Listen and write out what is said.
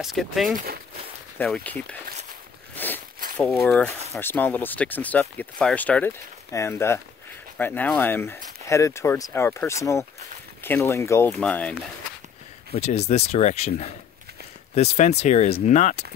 Basket thing that we keep for our small little sticks and stuff to get the fire started. And right now I'm headed towards our personal kindling gold mine, which is this direction. This fence here is not